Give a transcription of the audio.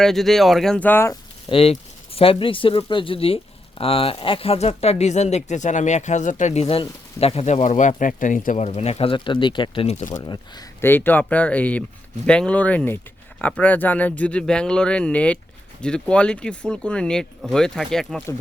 যদি অর্গানজার এই ফ্যাব্রিক্সের উপরে যদি 1000টা ডিজাইন দেখতে চান, আমি 1000টা ডিজাইন দেখাতে পারবো, আপনি একটা নিতে পারবেন, 1000টা দিকে একটা নিতে পারবেন। তো এইটা আপনার এই ব্যাঙ্গালোরের নেট। আপনারা জানেন যদি ব্যাঙ্গালোরের নেট যদি কোয়ালিটি ফুল কোনো নেট হয়ে থাকে, একমাত্র।